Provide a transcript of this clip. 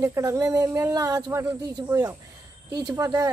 ఇక్కడ మేము వెళ్ళిన హాస్పిటల్ తీసిపోయాం. తీసిపోతే.